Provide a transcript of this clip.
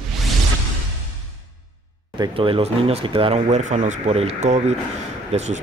Respecto de los niños que quedaron huérfanos por el COVID, de sus